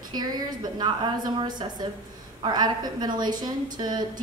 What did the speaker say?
Carriers, but not autosomal recessive, are adequate ventilation to